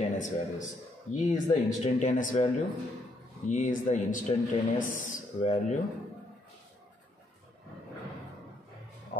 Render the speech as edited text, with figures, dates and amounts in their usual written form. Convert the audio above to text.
Values. E is the instantaneous value. E is the instantaneous value.